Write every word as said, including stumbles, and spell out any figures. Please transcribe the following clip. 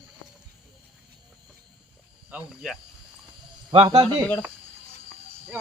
આવું ગયા. વાહતાજી.